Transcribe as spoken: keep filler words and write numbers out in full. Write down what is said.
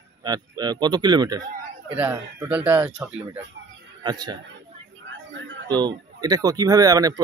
আর আহ, কত কিলোমিটার? এটা টোটালটা ছ কিলোমিটার। আচ্ছা, তো এটা ক- কিভাবে মানে?